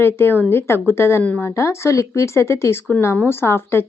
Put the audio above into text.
అయితే ఉంది, తగ్గుతుంది అనమాట. సో లిక్విడ్స్ అయితే తీసుకున్నాము, సాఫ్ట్.